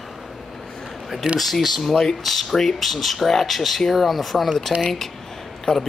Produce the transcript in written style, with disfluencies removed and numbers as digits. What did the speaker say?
I do see some light scrapes and scratches here on the front of the tank. Got to be